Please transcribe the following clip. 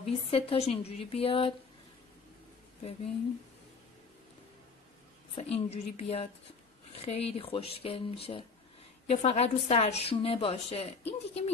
سه تاش اینجوری بیاد، ببین مثلا اینجوری بیاد خیلی خوشگل می‌شه، یا فقط رو سرشونه باشه. این دیگه.